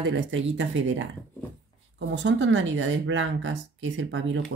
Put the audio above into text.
De la estrellita federal. Como son tonalidades blancas, que es el pabilo.